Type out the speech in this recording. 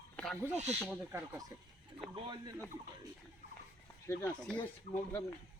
কাগজ আছে তোমাদের কারো কাছে? সেটা সিএস মৌজাম।